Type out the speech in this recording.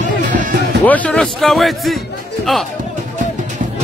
Wosho no suka wetsi.